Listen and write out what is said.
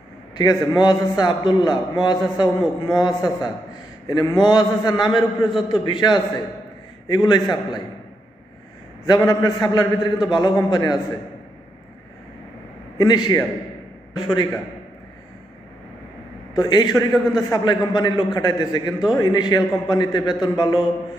ঠিক আছে, মোয়াসাসা আবদুল্লাহ, মোয়াসাসা অমুক, মোয়াসাসা, এনে মোয়াসাসা নামের উপরে যত বিষয় আছে এগুলোই সাপ্লাই। যেমন আপনার সাপ্লাইয়ের ভিতরে কিন্তু ভালো কোম্পানি আছে, ইনিশিয়াল, শরিকা। তো এই শরিকা কিন্তু সাপ্লাই কোম্পানির লোক খাটাইতেছে, কিন্তু ইনিশিয়াল কোম্পানিতে বেতন ভালো,